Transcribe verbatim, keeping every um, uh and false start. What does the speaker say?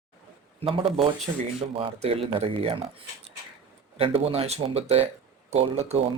നമ്മുടെ ബോച്ചെ വീണ്ടും വാർത്തകളിൽ നിറയുകയാണ്. രണ്ട് മൂന്നാഴ്ച മുമ്പത്തെ കോളിളക്കം.